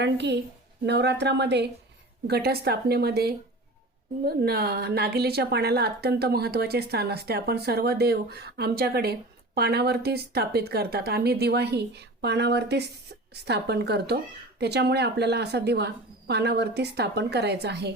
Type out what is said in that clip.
कारण की नवरात्रामध्ये घटस्थापनेमध्ये नागिलीच्या पाण्याला अत्यंत महत्त्वाचे स्थान असते. आपण सर्व देव आमच्याकडे पानावरती स्थापित करतात. आम्ही दिवाही पानावरती स्थापन करतो. त्याच्यामुळे आपल्याला असा दिवा पानावरती स्थापन करायचा आहे.